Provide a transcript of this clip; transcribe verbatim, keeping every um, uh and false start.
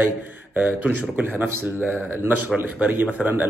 تنشر كلها نفس النشرة الإخبارية مثلا.